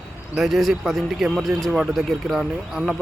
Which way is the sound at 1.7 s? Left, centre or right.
Centre.